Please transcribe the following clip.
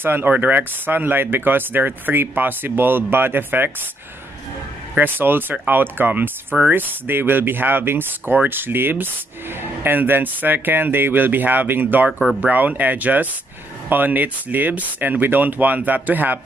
Sun or direct sunlight because there are three possible bad effects, results or outcomes. First, they will be having scorched leaves, and then second, they will be having dark or brown edges on its leaves, and we don't want that to happen.